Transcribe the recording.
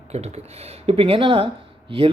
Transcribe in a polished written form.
கேட்டிருக்கு. இப்போ இங்கே என்னென்னா,